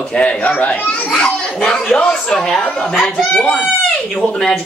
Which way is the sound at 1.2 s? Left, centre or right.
Centre.